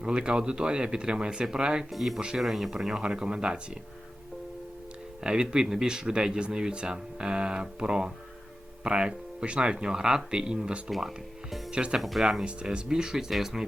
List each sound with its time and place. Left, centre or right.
0.0 s speech: right
1.9 s speech: centre; by 3.6 s right
5.2 s speech: right
11.9 s speech: centre